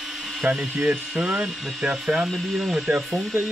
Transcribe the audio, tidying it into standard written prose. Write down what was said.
Kann ich hier jetzt schön mit der Fernbedienung, mit der Funke